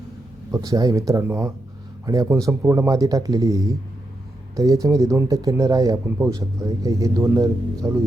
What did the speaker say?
पक्षी आहे मित्रांनो हा. आणि आपण संपूर्ण मादी टाकलेली आहे. तर याच्यामध्ये 2% नर आहे, आपण पाहू शकता. काही हे दोन नर चालू आहे.